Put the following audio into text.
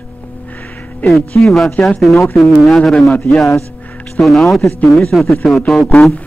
Εκεί βαθιά στην όχθη μιας ρεματιάς, στο ναό της Κοιμήσεως της Θεοτόκου,